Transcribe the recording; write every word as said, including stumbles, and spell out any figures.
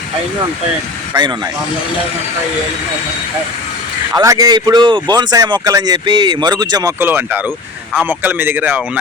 పైన ఉంటాయండి. పైన ఉన్నాయి. వందల మీద ఉంటాయి, ఏళ్ళ మీద ఉంటాయి. అలాగే ఇప్పుడు బోన్సాయి మొక్కలు అని చెప్పి మరుగుజ్జ మొక్కలు అంటారు. ఆ మొక్కలు మీ దగ్గర ఉన్నాయి?